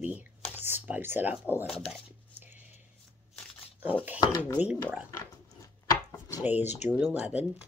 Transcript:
Spice it up a little bit. Okay, Libra. Today is June 11th.